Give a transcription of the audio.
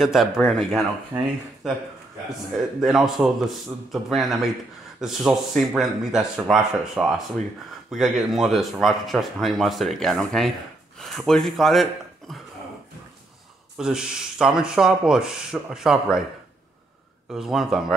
Get that brand again, okay? And also the brand that made, this is also the same brand that made that sriracha sauce. We gotta get more of the sriracha sauce and honey mustard again, okay? What did you call it? Was it Stop and Shop or ShopRite? It was one of them, right?